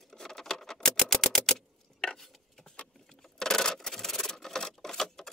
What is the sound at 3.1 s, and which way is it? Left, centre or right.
Rub, centre.